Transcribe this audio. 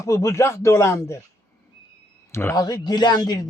Bucak dolandır. Evet. Lazı dilendirdi.